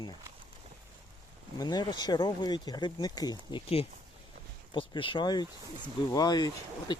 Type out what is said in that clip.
Мене розчаровують грибники, які поспішають, збивають.